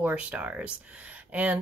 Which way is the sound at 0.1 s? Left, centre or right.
Right.